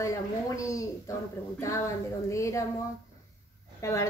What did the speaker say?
De la MUNI, todos nos preguntaban de dónde éramos. La verdad.